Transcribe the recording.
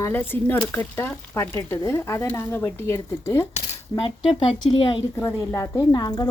சின்ன ஒரு கட்டாக பட்டுட்டுது. அதை நாங்கள் வெட்டி எடுத்துட்டு மற்ற பச்சிலியாக இருக்கிறது எல்லாத்தையும் நாங்கள்.